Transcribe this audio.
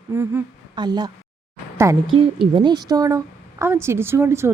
അല്ല. തനിക്ക് ഇവനെ ഇഷ്ടമാണോ? അവൻ ചിരിച്ചുകൊണ്ട്.